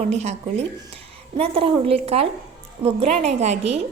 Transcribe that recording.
ಹಾಕ್ಕೊಳ್ಳಿ. ನಂತರ ಹುರುಳಿಕಾಳು ಒಗ್ಗರಣೆಗಾಗಿ.